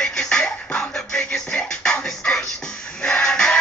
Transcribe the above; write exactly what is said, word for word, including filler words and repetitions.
Biggest hit, I'm the biggest hit on the stage.